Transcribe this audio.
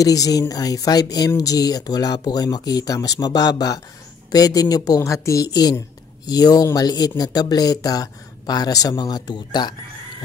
Cetirizine ay 5 mg at wala po kayo makita mas mababa, pwede nyo pong hatiin yung maliit na tableta para sa mga tuta.